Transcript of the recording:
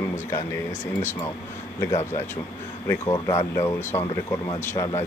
ሙዚቃ እንስማው ልጋብዛችሁ። Record አለው፣ sound record ማለት ትችላላችሁ።